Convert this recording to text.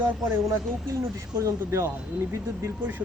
দেওয়ার পরে ওনাকে উকিল নোটিশ পর্যন্ত দেওয়া হয়, উনি বিদ্যুৎ বিল পরিশোধ।